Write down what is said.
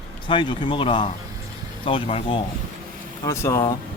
사이좋게 먹어라. 싸우지 말고. 알았어.